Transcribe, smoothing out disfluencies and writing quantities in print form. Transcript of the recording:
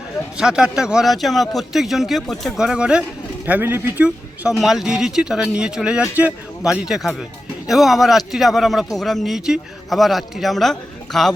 7-8টা ঘর আছে, আমরা প্রত্যেকজনকে প্রত্যেক ঘরে ঘরে ফ্যামিলি পিছু সব মাল দিয়ে দিচ্ছি, তারা নিয়ে চলে যাচ্ছে, বাড়িতে খাবে। এবং আবার রাত্রিরে আবার আমরা প্রোগ্রাম নিয়েছি, আবার রাত্রিরে আমরা খাওয়াবো।